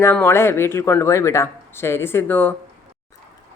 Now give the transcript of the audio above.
ഞാൻ മോളെ വീട്ടിൽ കൊണ്ടുപോയി വിടാം. ശരി സിദ്ധു.